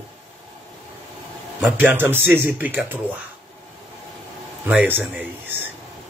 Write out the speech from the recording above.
Mampianatra amy CGPK 3 na aiza na izy.